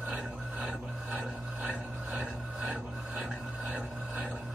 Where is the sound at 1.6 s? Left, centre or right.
Centre.